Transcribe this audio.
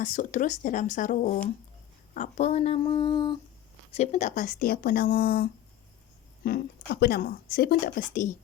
Masuk terus dalam sarung. Apa nama? Saya pun tak pasti apa nama. Apa nama? Saya pun tak pasti.